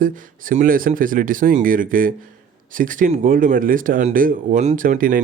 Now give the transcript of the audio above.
Simulation ஃபெசிலிட்டிஸும் இங்கே இருக்குது. 16 gold medalist and 179.